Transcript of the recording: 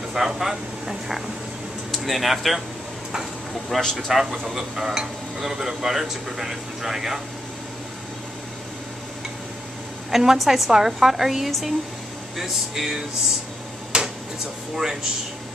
The flower pot. Okay. And then after, we'll brush the top with a little bit of butter to prevent it from drying out. And what size flower pot are you using? It's a 4-inch.